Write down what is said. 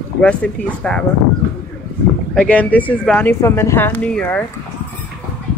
Rest in peace, Farrah. Again, this is Brownie from Manhattan, New York.